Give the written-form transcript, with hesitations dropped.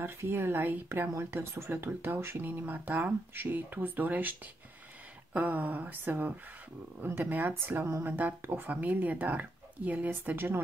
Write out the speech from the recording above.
Fie îl ai prea mult în sufletul tău și în inima ta și tu îți dorești să întemeiați la un moment dat o familie, dar el este genul